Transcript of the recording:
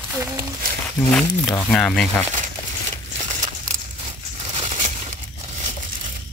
โอ้ย ดอกงามแฮงครับ